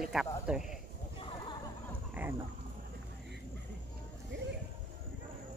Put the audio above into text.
Helicopter. Ayan o.